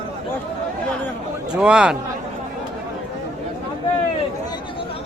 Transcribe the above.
জোয়ান।